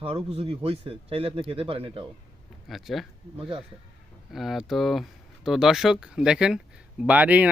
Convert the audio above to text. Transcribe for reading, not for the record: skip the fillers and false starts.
খাওয়ার উপযোগী হয়েছে, চাইলে আপনি খেতে পারেন এটাও। আচ্ছা, মজা আছে। তো দর্শক দেখেন, বাড়ি।